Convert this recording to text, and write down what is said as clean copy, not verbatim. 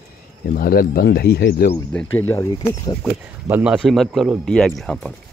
इमारत बन रही है, जो देते जाओ एक एक सबको, बदमाशी मत करो, दिया एक झापड़।